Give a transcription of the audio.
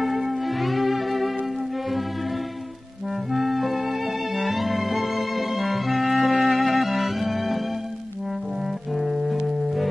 (no speech)